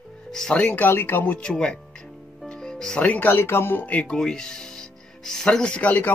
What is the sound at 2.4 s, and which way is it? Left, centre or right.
Music, centre.